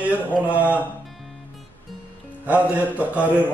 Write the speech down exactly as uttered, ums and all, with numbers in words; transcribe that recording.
هنا هذه التقارير.